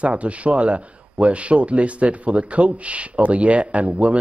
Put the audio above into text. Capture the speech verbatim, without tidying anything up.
Oshoala were shortlisted for the Coach of the Year and Women.